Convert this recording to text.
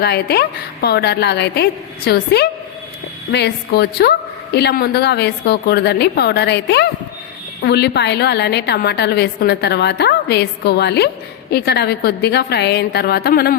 అయితే పౌడర్ లాగా అయితే చూసి వేసుకోవచ్చు. ఇలా ముందుగా వేసుకోకూడదండి. పౌడర్ అయితే ఉల్లిపాయలు అలానే టమాటాలు వేసుకున్న తర్వాత వేసుకోవాలి. ఇక్కడ అవి కొద్దిగా ఫ్రై అయిన తర్వాత మనం